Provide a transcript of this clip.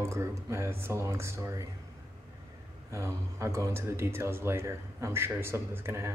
Group. It's a long story. I'll go into the details later. I'm sure something's gonna happen.